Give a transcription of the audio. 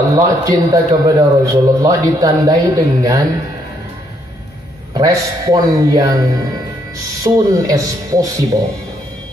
Allah, cinta kepada Rasulullah ditandai dengan respon yang soon as possible.